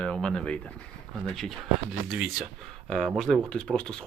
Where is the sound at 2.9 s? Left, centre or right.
Centre.